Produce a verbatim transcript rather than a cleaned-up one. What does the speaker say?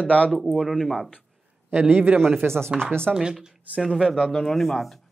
Vedado o anonimato. É livre a manifestação de pensamento, sendo vedado o anonimato.